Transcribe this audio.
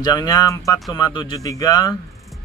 Panjangnya 4,73.